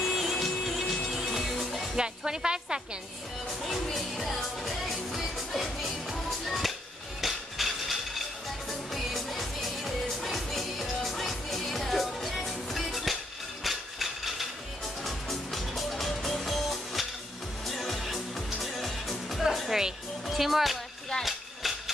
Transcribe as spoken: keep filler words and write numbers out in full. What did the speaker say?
You got twenty-five seconds. Three. Two more, Louis. You got it.